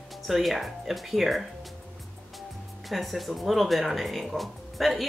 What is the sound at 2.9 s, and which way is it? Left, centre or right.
Speech, centre.